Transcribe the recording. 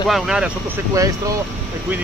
Qua è un'area sotto sequestro e quindi